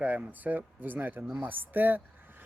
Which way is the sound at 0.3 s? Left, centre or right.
Right.